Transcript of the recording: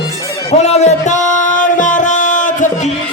बोला वेताळ महाराज की.